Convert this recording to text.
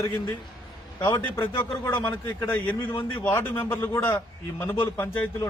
జరిగింది. కాబట్టి ప్రతి ఒక్కరు కూడా మనకు ఇక్కడ 8 మంది వార్డు మెంబర్లు కూడా ఈ మనుబోలు పంచాయతీలో.